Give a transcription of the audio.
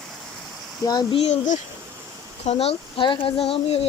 Yani bir yıldır kanal para kazanamıyor.